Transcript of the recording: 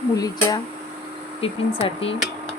मुलीच्या टिफिनसाठी.